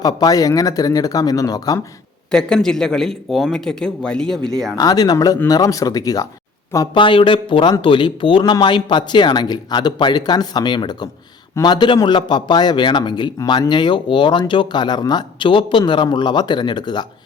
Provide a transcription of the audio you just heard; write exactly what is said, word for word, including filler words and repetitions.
പപ്പായ എങ്ങനെ തിരഞ്ഞെടുക്കാം എന്ന് നോക്കാം. തെക്കൻ ജില്ലകളിൽ ഓമയ്ക്കയ്ക്ക് വലിയ വിലയാണ്. ആദ്യം നമ്മൾ നിറം ശ്രദ്ധിക്കുക. പപ്പായയുടെ പുറം തൊലി പൂർണ്ണമായും പച്ചയാണെങ്കിൽ അത് പഴുക്കാൻ സമയമെടുക്കും. മധുരമുള്ള പപ്പായ വേണമെങ്കിൽ മഞ്ഞയോ ഓറഞ്ചോ കലർന്ന ചുവപ്പ് നിറമുള്ളവ തിരഞ്ഞെടുക്കുക.